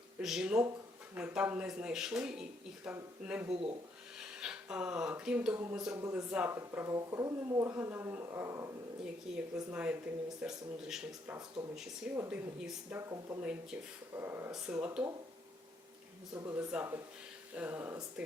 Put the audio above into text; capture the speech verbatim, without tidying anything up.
Жінок ми там не знайшли і їх там не було. А, крім того, ми зробили запит правоохоронним органам, а, які, як ви знаєте, Міністерство внутрішніх справ, в тому числі один із, да, компонентів е, сил АТО. Ми зробили запит е, з тим,